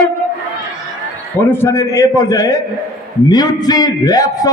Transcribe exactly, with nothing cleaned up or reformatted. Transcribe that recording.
অনুষ্ঠানের এ পর্যায়ে Nutri reps.